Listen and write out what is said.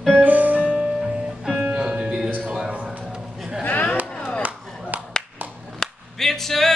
You know, to be this cool, I don't have to help. Bitter.